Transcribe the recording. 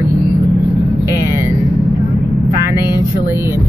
you and financially and